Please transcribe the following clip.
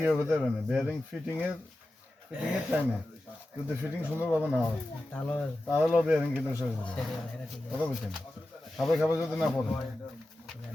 হবে দেবেন bearing fitting এর টাইমে যদি ফিটিং সুন্দরভাবে না হয়, তাহলে বেয়ারিং কিন্তু শেষ হয়ে যাবে। কথা বলছেন, খাবে খাবে যদি না পড়ে।